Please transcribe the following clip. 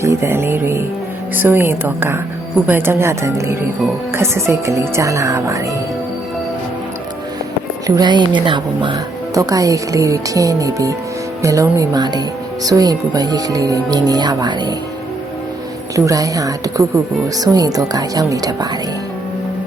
ပြေတံလေးတွေစိုးရိမ်တော့ကပူပန်ကြောင့်ကြတံကလေးတွေကိုခက်ဆစ်စိတ်ကလေးကြားလာရပါတယ်။လူတိုင်းရဲ့မျက်နှာပေါ်မှာတောကရိပ်ကလေးတွေထင်းနေပြီးမျက်လုံးတွေမှာလည်းစိုးရိမ်ပူပန်ရိပ်ကလေးတွေမြင်နေရပါတယ်။လူတိုင်းဟာတခုခုကိုစိုးရိမ်တော့ကရောက်နေတတ်ပါတယ်။